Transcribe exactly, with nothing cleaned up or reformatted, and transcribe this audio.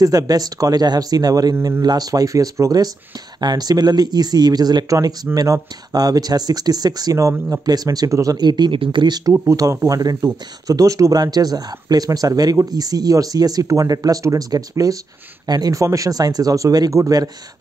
Is the best college I have seen ever in, in last five years progress. And similarly, E C E, which is electronics, you know, uh, which has sixty-six, you know, placements in two thousand eighteen, it increased to two thousand two hundred two. So those two branches placements are very good. E C E or C S E, two hundred plus students gets placed. And information science is also very good, where